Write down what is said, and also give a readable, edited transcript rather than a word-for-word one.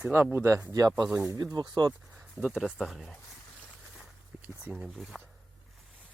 Ціна буде в діапазоні від 200 до 300 гривень. Такі ціни будуть.